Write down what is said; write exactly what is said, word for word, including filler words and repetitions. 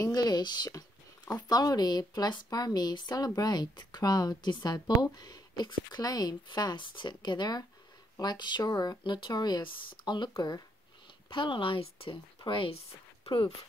English, authority, blasphemy, celebrate, crowd, disciple, exclaim, fast, gather, like shore, notorious, onlooker, paralyzed, praise, proof.